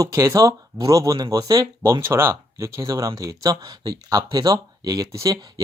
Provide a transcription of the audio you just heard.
계속해서 물어보는 것을 멈춰라. 이렇게 해석을 하면 되겠죠? 앞에서 얘기했듯이.